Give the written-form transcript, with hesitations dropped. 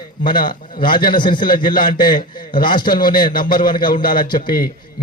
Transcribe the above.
మన రాజన్న సిరిసిల్ల జిల్లా అంటే రాష్ట్రంలోనే నంబర్ 1 గా ఉండాలని చెప్పి.